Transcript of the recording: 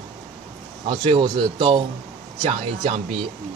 然后最后是哆降 A 降 B。